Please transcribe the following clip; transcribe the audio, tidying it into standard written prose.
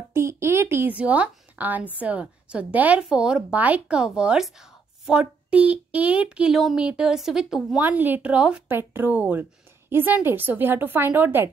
48 is your answer. So therefore, bike covers 48 kilometers with 1 liter of petrol, isn't it? So we have to find out that.